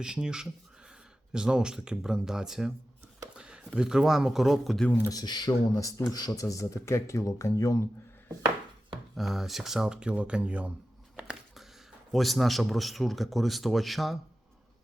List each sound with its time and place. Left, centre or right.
0.0 s speech: centre
5.0 s speech: left
9.1 s speech: centre
11.2 s a sound: centre
12.1 s a man's voice: centre